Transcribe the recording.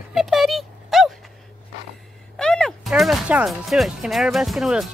Hi, buddy. Oh. Oh, no. Arabesque challenge. Let's do it. She can arabesque in a wheelchair.